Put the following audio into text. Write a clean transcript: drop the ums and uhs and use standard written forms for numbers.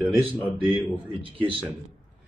International Day of Education.